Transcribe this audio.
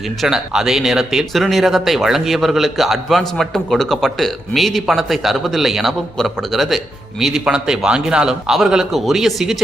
அதே நேரத்தில் சிறுநீரகத்தை வழங்கியவர்களுக்கு அட்வான்ஸ் மட்டும் கொடுக்கப்பட்டு மீதி பணத்தை தருவதில்லை எனவும் கூறப்படுகிறது. மீதி பணத்தை வாங்கினாலும் அவர்களுக்கு உரிய சிகிச்சை